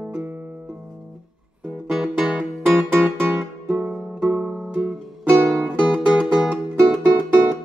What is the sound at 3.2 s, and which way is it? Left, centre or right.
Music, right.